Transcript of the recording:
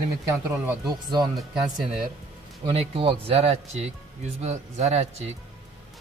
Климат-контроль va двухзонный konditsioner, 12 volt зарядчик, USB зарядчик.